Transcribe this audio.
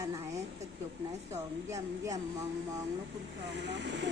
ไหน กระจกไหนส่องเยี่ยมเยี่ยมมองมองนกขุนทองร้อง